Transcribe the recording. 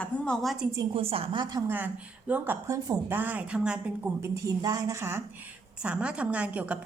เพิ่งมองว่าจริง ๆ คุณสามารถทำงานร่วมกับเพื่อนฝูงได้ทำงานเป็นกลุ่มเป็นทีมได้นะคะ สามารถทำงานเกี่ยวกับ